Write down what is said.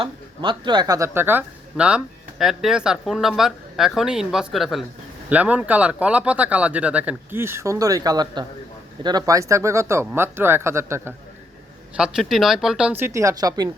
মাত্র 1000 টাকা। নাম, অ্যাড্রেস আর ফোন নাম্বার এখনই ইনবক্স করে ফেলেন। লেমন কালার, কলাপাতা কালার যেটা, দেখেন কি সুন্দর এই কালারটা। এটারও প্রাইস থাকবে কত? মাত্র 1000 টাকা। 67 নয়াপল্টন সিটি হাট শপিং।